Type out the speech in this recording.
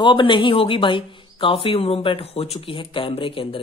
तो अब नहीं होगी भाई, काफी इम्प्रूवमेंट हो चुकी है कैमरे के अंदर।